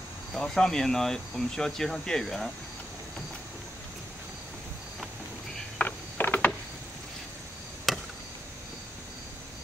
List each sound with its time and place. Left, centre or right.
0.3 s speech: centre
5.8 s a sound: left
7.9 s chop: centre